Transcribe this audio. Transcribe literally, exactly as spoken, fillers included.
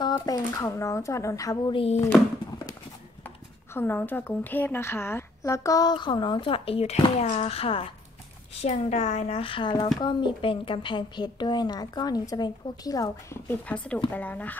ก็เป็นของน้องจังหวัดนนทบุรี ของน้องจังหวัดกรุงเทพนะคะ แล้วก็ของน้องจังหวัดอยุธยาค่ะ เชียงรายนะคะ แล้วก็มีเป็นกำแพงเพชรด้วยนะ ก็อันนี้จะเป็นพวกที่เราปิดพัสดุไปแล้วนะคะ